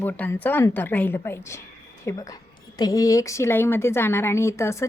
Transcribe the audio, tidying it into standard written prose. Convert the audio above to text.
बोटांचं अंतर राहिलं पाहिजे. हे बघा, इथं हे एक शिलाईमध्ये जाणार आणि इथं असं.